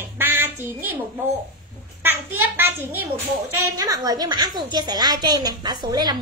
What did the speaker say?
39.000 một bộ. Tặng tiếp 39.000 một bộ cho em nhé mọi người. Nhưng mà áp dụng chia sẻ like cho em này. Mã số lên là.